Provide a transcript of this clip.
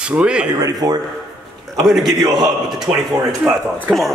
Sweet. Are you ready for it? I'm going to give you a hug with the 24-inch pythons. Come on.